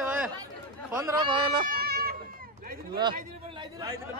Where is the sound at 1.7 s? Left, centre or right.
Right.